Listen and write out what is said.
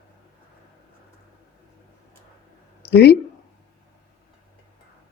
Oui.